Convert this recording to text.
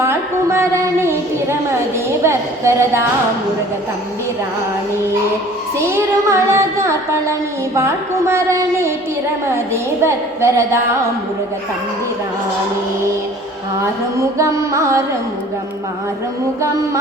குமரனே பிரமதேவ வரதா முருக தம்பிரானே. சேரும் அழகா பழனி வாழ்குமரனே பிரமதேவ வரதா முருக தம்பிரானே. ஆறுமுகம் ஆறுமுகம் ஆறுமுகம்.